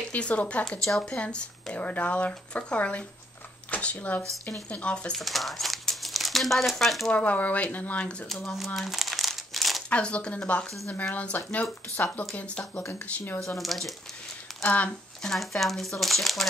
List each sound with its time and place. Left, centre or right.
0.1 s speech: left
5.1 s speech: centre
7.1 s speech: left
8.3 s speech: centre
8.5 s crumpling: centre
9.8 s speech: centre
12.0 s speech: left
12.4 s speech: centre
13.6 s speech: centre
14.6 s speech: left
15.3 s speech: centre